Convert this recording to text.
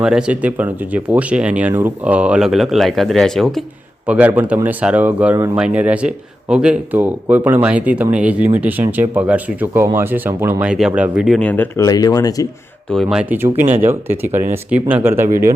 રહેશે તે, પરંતુ જે પોસ્ટ છે એની અનુરૂપ અલગ અલગ લાયકાત રહેશે. ઓકે, પગાર પણ તમને સારો ગવર્મેન્ટ માન્ય રહેશે. ઓકે, તો કોઈ પણ માહિતી તમને, એજ લિમિટેશન છે, પગાર શું ચૂકવવામાં આવશે, સંપૂર્ણ માહિતી આપણે આ વિડીયોની અંદર લઈ લેવાની છે. તો એ માહિતી ચૂકી ના જાઓ, તેથી કરીને સ્કીપ ના કરતા વિડીયો.